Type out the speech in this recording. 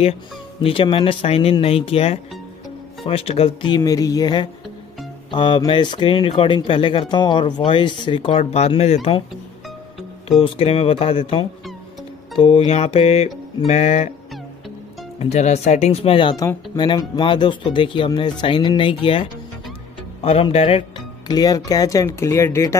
नीचे मैंने sign in नहीं किया है, फर्स्ट गलती मेरी ये है। मैं स्क्रीन रिकॉर्डिंग पहले करता हूँ और वॉइस रिकॉर्ड बाद में देता हूँ, तो उसके लिए मैं बता देता हूँ। तो यहाँ पे मैं ज़रा सेटिंग्स में जाता हूँ। मैंने वहाँ दोस्तों देखिए हमने साइन इन नहीं किया है और हम direct clear cache and clear data।